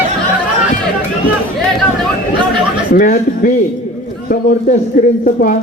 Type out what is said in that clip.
Mat बी समोरच्या स्क्रीनचं पहा.